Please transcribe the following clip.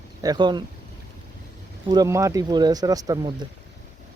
এখন পুরো মাটি পড়ে আছে রাস্তার মধ্যে।